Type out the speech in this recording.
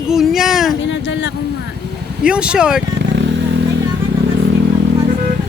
Gunya. Pinadala ko nga eh. Yung short.